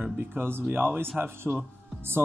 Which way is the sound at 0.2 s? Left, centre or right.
Right.